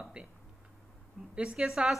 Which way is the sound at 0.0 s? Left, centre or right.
Centre.